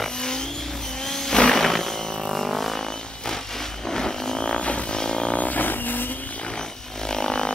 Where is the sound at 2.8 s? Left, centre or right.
Centre; by 4.9 s left.